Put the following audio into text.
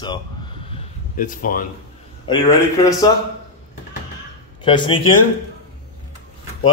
So it's fun. Are you ready, Carissa? Can I sneak in?